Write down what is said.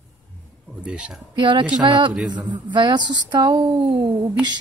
Ou deixa. Pior é que Deixa a natureza, né? vai assustar o bichinho.